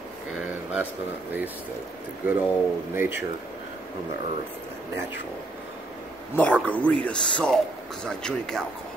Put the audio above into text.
And last but not least, the good old nature from the earth, the natural margarita salt, because I drink alcohol.